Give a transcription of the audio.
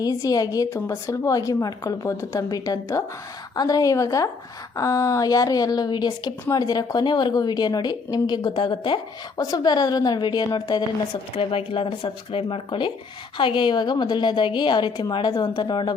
ಈಸಿಯಾಗಿ ತುಂಬ ಸುಲಭವಾಗಿ ಮಾಡ್ಕೊಳ್ಬೋದು ತಂಬಿಟ್ಟಂತೂ. ಅಂದರೆ ಇವಾಗ ಯಾರು ಎಲ್ಲೂ ವೀಡಿಯೋ ಸ್ಕಿಪ್ ಮಾಡಿದಿರ ಕೊನೆವರೆಗೂ ವೀಡಿಯೋ ನೋಡಿ, ನಿಮಗೆ ಗೊತ್ತಾಗುತ್ತೆ. ಹೊಸಬ್ರು ಯಾರಾದರೂ ನನ್ನ ವೀಡಿಯೋ ನೋಡ್ತಾ ಇದ್ದರೆ ಇನ್ನೂ ಸಬ್ಸ್ಕ್ರೈಬ್ ಆಗಿಲ್ಲ ಅಂದರೆ ಸಬ್ಸ್ಕ್ರೈಬ್ ಮಾಡ್ಕೊಳ್ಳಿ. ಹಾಗೆ ಇವಾಗ ಮೊದಲನೇದಾಗಿ ಯಾವ ರೀತಿ ಮಾಡೋದು ಅಂತ ನೋಡೋಣ.